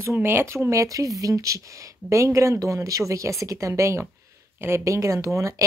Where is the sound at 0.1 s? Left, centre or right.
Right.